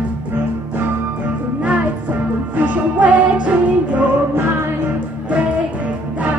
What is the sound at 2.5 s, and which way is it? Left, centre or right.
Music, right.